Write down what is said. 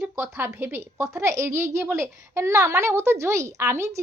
কথা ভেবে কথাটা এড়িয়ে গিয়ে বলে, না মানে ও তো জয়ী, আমি।